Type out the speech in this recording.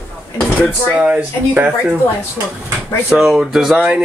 Good size And you can break the glass. Look, right So design.